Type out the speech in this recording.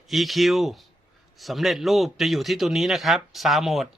EQ สำเร็จรูปจะอยู่ที่ตัวนี้นะครับ Sound Mode.